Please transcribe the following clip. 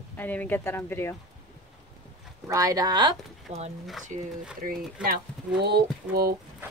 I didn't even get that on video. Right up. 1, 2, 3. Now, whoa, whoa.